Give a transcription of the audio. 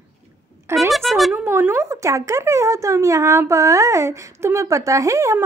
अरे सोनू मोनू, क्या कर रहे हो तुम यहाँ पर? तुम्हें पता है हम